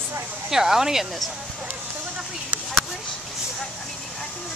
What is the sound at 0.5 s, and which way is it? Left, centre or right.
Speech, centre.